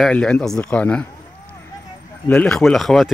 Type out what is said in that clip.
اللي عند أصدقائنا. للإخوة والأخوات.